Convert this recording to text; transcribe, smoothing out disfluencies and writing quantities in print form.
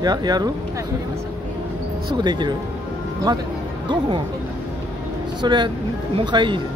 やる？はい、やりましょう。すぐできる？5分。それもう一回いい。